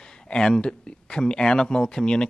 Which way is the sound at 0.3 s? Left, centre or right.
Left.